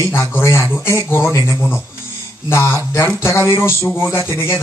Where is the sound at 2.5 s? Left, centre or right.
Left.